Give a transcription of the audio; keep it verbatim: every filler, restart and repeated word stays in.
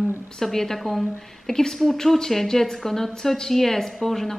sobie taką, takie współczucie, dziecko, no co ci jest, Boże, no.